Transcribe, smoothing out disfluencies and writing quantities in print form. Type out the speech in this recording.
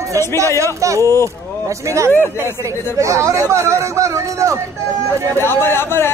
रश्मिका या ओ रश्मिका और एक बार, और एक बार होने दो। यहाँ पर, यहाँ पर।